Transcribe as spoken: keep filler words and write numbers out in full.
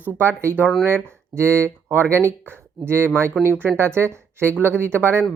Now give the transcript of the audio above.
Super এই ধরনের যে অর্গ্যানিক যে মাইক্রোনিউট্রিয়েন্ট আছে সেইগুলোকে দিতে পারেন।